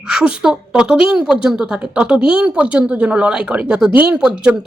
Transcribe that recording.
সুস্থ ততদিন পর্যন্ত থাকে, ততদিন পর্যন্ত যেন লড়াই করে, যতদিন পর্যন্ত।